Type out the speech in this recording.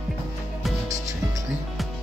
Gently.